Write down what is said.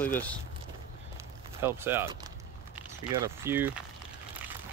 This helps out. We got a few.